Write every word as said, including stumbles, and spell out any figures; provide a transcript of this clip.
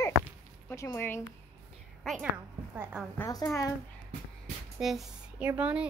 Which I'm wearing right now. But um, I also have this ear bonnet.